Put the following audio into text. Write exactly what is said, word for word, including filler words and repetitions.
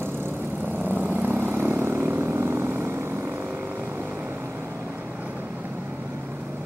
(no speech)